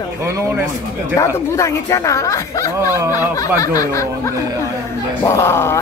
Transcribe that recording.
견원했습니다. 제가. 나도 무당했잖아. 아, 맞아요. 네. 네. 와.